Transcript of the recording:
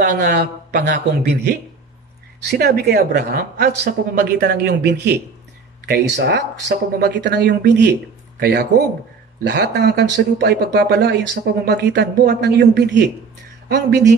Ang pangakong binhi? Sinabi kay Abraham, at sa pamamagitan ng iyong binhi. Kay Isaac, sa pamamagitan ng iyong binhi. Kay Jacob, lahat ng angkan sa lupa ay pagpapalain sa pamamagitan mo at ng iyong binhi. Ang binhi.